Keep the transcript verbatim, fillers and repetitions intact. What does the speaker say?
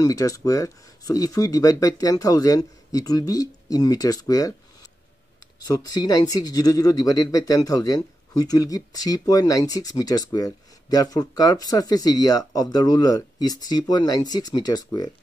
Meter square. So if we divide by ten thousand, it will be in meter square. So three nine six zero zero divided by ten thousand, which will give three point nine six meter square. Therefore, curved surface area of the roller is three point nine six meter square.